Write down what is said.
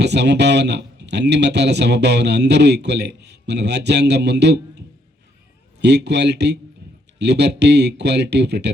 సమభావన, అన్ని మతాల సమభావన, అందరూ ఈక్వలే. మన రాజ్యాంగం ముందు equality, Liberty, equality, fraternity.